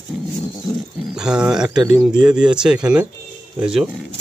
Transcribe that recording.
হ্যাঁ, একটা ডিম দিয়ে দিয়েছে এখানে, এই যে।